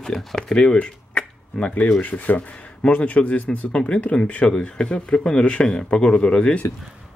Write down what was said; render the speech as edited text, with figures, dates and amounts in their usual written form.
Отклеиваешь, наклеиваешь и все. Можно что-то здесь на цветном принтере напечатать, хотя прикольное решение, по городу развесить.